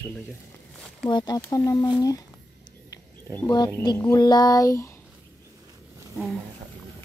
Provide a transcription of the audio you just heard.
Buat apa namanya? Buat digulai. Nah.